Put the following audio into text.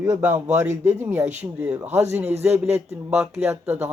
Ben varil dedim ya, şimdi hazine-i Zeblettin bakliyatta da.